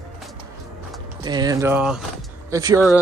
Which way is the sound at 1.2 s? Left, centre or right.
Centre.